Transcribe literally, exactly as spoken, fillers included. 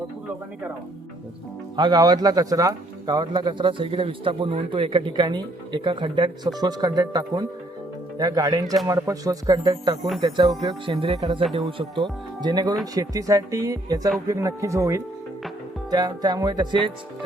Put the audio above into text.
भरपूर लोकांनी करावा. हा गावातला कचरा गावातला कचरा सगळीकडे विस्थापन होऊन तो एका ठिकाणी एका खड्ड्यात, शोष खड्ड्यात टाकून, या गाड्यांच्या मार्फत शोष खड्ड्यात टाकून त्याचा उपयोग सेंद्रिय खतासाठी होऊ शकतो, जेणेकरून शेतीसाठी याचा उपयोग नक्कीच होईल. त्या त्यामुळे तसेच.